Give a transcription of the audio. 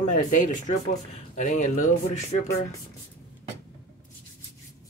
Somebody date a stripper, or they in love with a stripper.